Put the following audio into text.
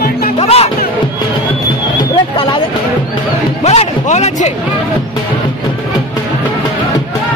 बाबा break काला दे। बहुत अच्छे।